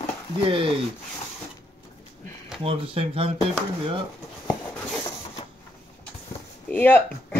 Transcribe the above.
Yay! More of the same kind of paper? Yep. Yep.